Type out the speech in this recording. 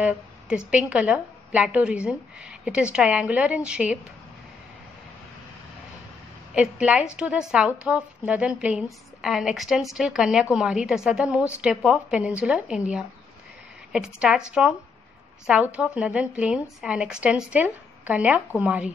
This pink color plateau region. It is triangular in shape. It lies to the south of northern plains and extends till Kanyakumari, the southernmost tip of peninsular India. It starts from south of northern plains and extends till Kanyakumari.